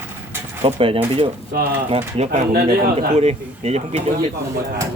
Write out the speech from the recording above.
ครบแปดยังพี่โย ก็ มายกมาผมเดี๋ยวผมจะพูดเองเดี๋ยวอย่าเพิ่งปิดอย่าเพิ่งปิด นำมาฐาน